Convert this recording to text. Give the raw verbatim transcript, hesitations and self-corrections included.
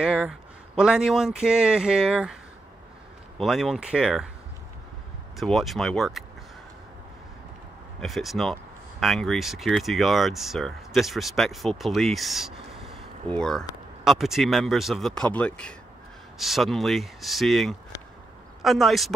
Will anyone care? Will anyone care to watch my work? If it's not angry security guards or disrespectful police or uppity members of the public suddenly seeing a nice